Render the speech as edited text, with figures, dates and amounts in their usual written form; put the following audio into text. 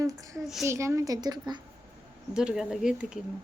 ती काय म्हणते दुर्गा. दुर्गाला घेते की मग.